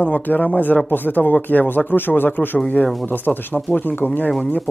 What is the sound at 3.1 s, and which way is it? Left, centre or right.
Speech, left.